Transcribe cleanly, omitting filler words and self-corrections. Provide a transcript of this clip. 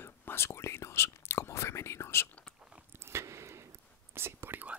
masculinos como femeninos. Sí, por igual.